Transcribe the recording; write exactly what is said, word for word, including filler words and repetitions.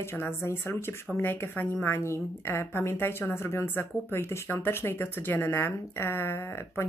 O nas, zainstalujcie przypominajkę Funny Money, pamiętajcie o nas, robiąc zakupy i te świąteczne, i te codzienne, ponieważ